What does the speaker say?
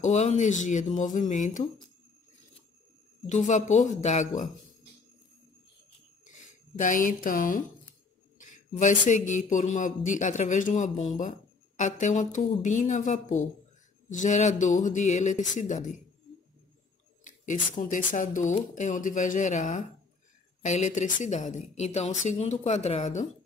ou a energia do movimento do vapor d'água. Daí então, vai seguir através de uma bomba até uma turbina a vapor, gerador de eletricidade. Esse condensador é onde vai gerar a eletricidade. Então, o segundo quadrado.